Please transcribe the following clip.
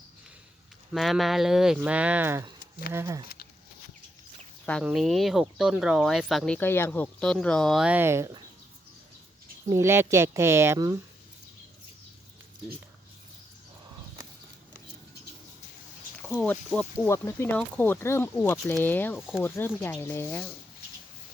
มามาเลยมา มา ฝั่งนี้6ต้นร้อยฝั่งนี้ก็ยัง6ต้นร้อย มีแลกแจกแถม โขดอวบๆนะพี่น้องโขดเริ่มอวบแล้ว โขดเริ่มใหญ่แล้ว